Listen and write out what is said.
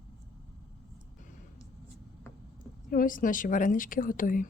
І ось наші варенички готові.